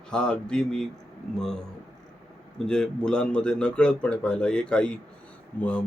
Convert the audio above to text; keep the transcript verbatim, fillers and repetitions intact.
हा अगदी मी म म्हणजे मुलांमध्ये नकळतपणे पाहिला. एक आई म.